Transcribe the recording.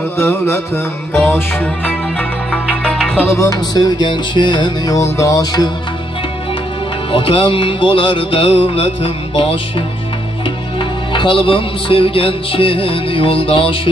Davlatim boshi, qalbim sevgan chin yo'ldoshi. Otam bo'lar davlatim boshi, qalbim sevgan chin yo'ldoshi.